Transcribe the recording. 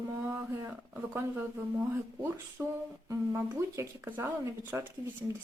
Виконували вимоги курсу, мабуть, як я казала, на відсотків 80.